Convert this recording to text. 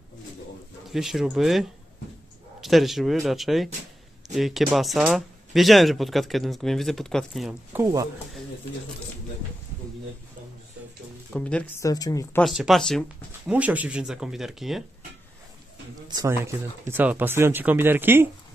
Dwie śruby. Cztery śruby raczej. Kiebasa. Wiedziałem, że podkładkę jedną zgubiłem. Widzę, podkładki nie mam. Kuła. Kombinerki zostały w ciągniku. Patrzcie, patrzcie. Musiał się wziąć za kombinerki, nie? Cwaniak jeden. I co, pasują ci kombinerki?